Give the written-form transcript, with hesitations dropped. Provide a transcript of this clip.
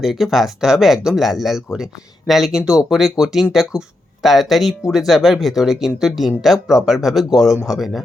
ভাজতে হবে একদম লাল লাল করে, নাহলে কিন্তু ওপরে কোটিংটা খুব তাড়াতাড়ি পুড়ে যাবে আর ভেতরে কিন্তু ডিমটা প্রপারভাবে গরম হবে না।